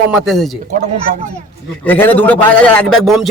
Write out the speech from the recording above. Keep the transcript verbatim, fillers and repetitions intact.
Bomb মারতে এসেছে। এখানে দুটো পাওয়া গেছে আর এক ব্যাগ বোম।